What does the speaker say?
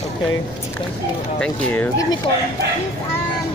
Okay, thank you. Thank you. Give me corn. Please.